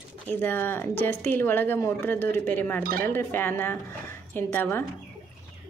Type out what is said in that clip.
ಇದು ಜಾಸ್ತಿ ಇಲ್ಲಿ ಒಳಗೆ ಮೋಟ್ರದು ರಿಪೇರಿ ಮಾಡ್ತಾರಲ್ರಿ, ಫ್ಯಾನ ಇಂಥವ.